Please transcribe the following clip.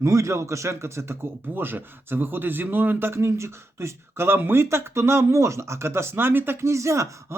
Ну і для Лукашенка це тако, боже, це виходить, зі мною так не. То есть, коли ми так, то нам можна, а коли з нами, так нельзя.